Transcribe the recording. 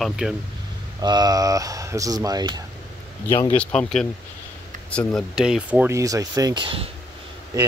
Pumpkin. This is my youngest pumpkin. It's in the day 40s, I think.